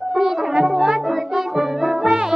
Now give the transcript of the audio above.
你尝那果子的滋味。